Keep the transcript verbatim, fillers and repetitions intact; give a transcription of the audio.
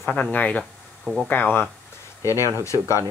Phát ăn ngay thôi, không có cao ha. Thì anh em thực sự cần.